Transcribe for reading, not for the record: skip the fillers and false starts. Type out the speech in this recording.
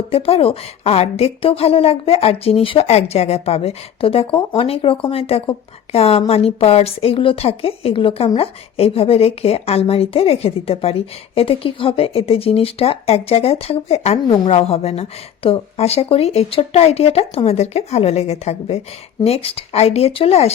করতে পারো, আর দেখতেও ভালো লাগবে, আর জিনিসও এক জায়গায় পাবে। তো দেখো অনেক রকমের দেখো মানি পার্স এগুলো থাকে, এগুলোকে আমরা এইভাবে রেখে আলমারিতে রেখে দিতে পারি। এতে কি হবে, এতে জিনিসটা এক জায়গায় থাকবে আর নোংরাও হবে না। তো আশা করি এই ছোট্ট আইডিয়াটা তোমাদেরকে ভালো লেগে থাকবে। নেক্সট আইডিয়া চলে।